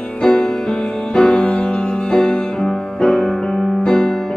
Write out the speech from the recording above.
(no speech)